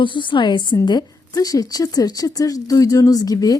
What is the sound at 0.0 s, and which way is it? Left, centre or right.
A woman's voice, left.